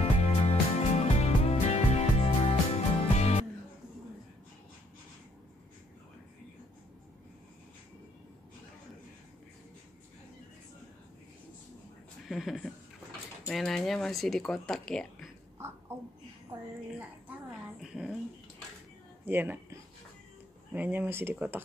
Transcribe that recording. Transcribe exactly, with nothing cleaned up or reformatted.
Mainannya masih di kotak ya. Oh, oh, kena tangan. Hmm. Iya nak. Mainnya masih di kotak.